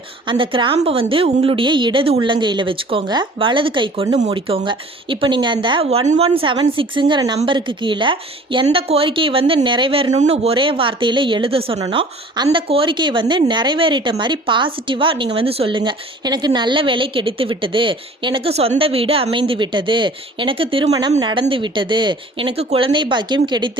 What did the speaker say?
அந்த கிராம்பை வந்து உங்களுடைய இடது உள்ளங்கையில் வச்சுக்கோங்க, வலது கை கொண்டு மூடிக்கோங்க. இப்போ நீங்கள் அந்த 1176ங்கிற நம்பருக்கு கீழே எந்த கோரிக்கை வந்து நிறைவேறணும்னு ஒரே வார்த்தையில் எழுத சொன்னனோ அந்த கோரிக்கை வந்து நிறைவேறிட்ட மாதிரி பாசிட்டிவாக நீங்கள் வந்து சொல்லுங்கள். எனக்கு நல்ல வேலை கிடைத்து விட்டது, எனக்கு சொந்த வீடு அமைந்து விட்டது, எனக்கு திருமணம் நடந்து விட்டது, எனக்கு குழந்தை பாக்கியம் கிடைத்து